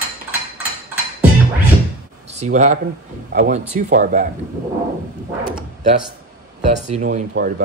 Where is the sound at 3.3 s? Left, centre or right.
Right.